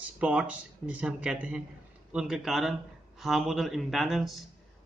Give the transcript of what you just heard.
Spots जिसे हम कहते हैं, उनके कारण हार्मोनल इम्बैलेंस।